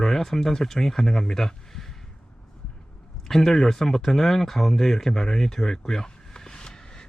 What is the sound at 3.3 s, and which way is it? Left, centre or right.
Speech, centre.